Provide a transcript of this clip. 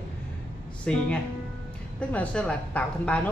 C nha. Tức là sẽ là tạo thành ba nốt.